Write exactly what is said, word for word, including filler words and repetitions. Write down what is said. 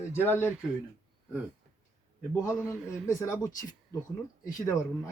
Celaller Köyü'nün. Evet. E, bu halının e, mesela bu çift dokunur. Eşi de var bunun.